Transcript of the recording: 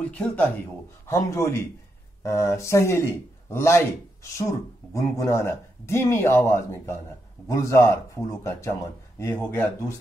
खिलता ही हो। हमजोली, सहेली, लाई, सुर, गुनगुनाना, धीमी आवाज में गाना, गुलजार, फूलों का चमन। ये हो गया दूसरा।